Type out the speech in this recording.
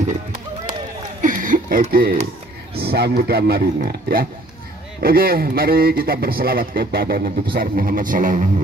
Oke, Samudra Marina ya. Oke, mari kita berselawat kepada Nabi besar Muhammad SAW.